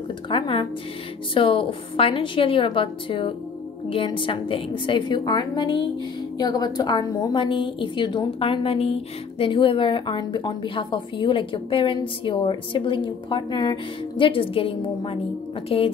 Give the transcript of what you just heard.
Good karma. So financially, you're about to gain something. So if you earn money, you're about to earn more money. If you don't earn money, then whoever earn on behalf of you, like your parents, your sibling, your partner, they're just getting more money, okay?